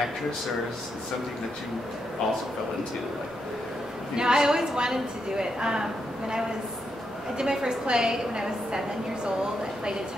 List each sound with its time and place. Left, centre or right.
4.2 s a woman's voice: right